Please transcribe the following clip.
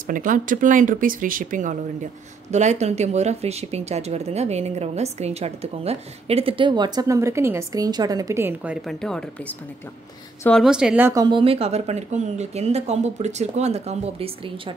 பண்ணிக்கலாம். 999 rupees free shipping all over India. 999 ரூபா free shipping charge வருதுங்க. வேணுங்கிறவங்க ஸ்க்ரீன்ஷாட் எடுத்துக்கோங்க. எடுத்துகிட்டு வாட்ஸ்அப் நம்பருக்கு நீங்கள் ஸ்க்ரீன்ஷாட் அனுப்பிட்டு என்கொயரி பண்ணிட்டு ஆர்டர் ப்ளேஸ் பண்ணிக்கலாம். ஸோ ஆல்மோஸ்ட் எல்லா காம்போவுமே கவர் பண்ணியிருக்கோம். உங்களுக்கு எந்த காம்போ பிடிச்சிருக்கோ அந்த காம்போ அப்படியே ஸ்க்ரீன்ஷாட்.